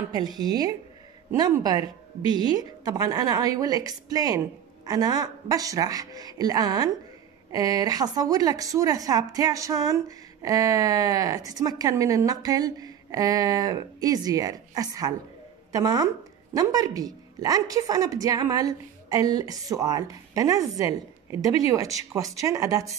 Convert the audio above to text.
Here number B. طبعا أنا I will explain، أنا بشرح الآن. رح أصور لك صورة ثابتة عشان تتمكن من النقل easier، أسهل. تمام. Number B. الآن كيف أنا بدي أعمل السؤال؟ بنزل WH question، أداة.